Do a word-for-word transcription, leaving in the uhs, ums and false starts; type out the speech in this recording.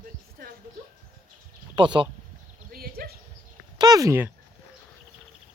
Zostawiasz go tu? Po co? Wyjedziesz? Pewnie.